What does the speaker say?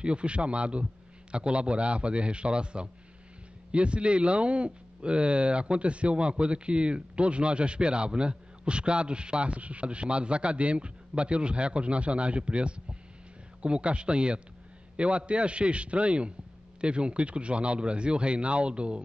E eu fui chamado a colaborar, a fazer a restauração. E esse leilão, aconteceu uma coisa que todos nós já esperávamos, né? Os quadros clássicos, os quadros chamados acadêmicos, bateram os recordes nacionais de preço, como o Castagneto. Eu até achei estranho, teve um crítico do Jornal do Brasil, Reinaldo